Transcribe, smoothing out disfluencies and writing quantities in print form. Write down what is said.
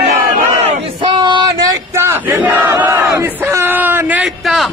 किसान एकता, किसान एकता।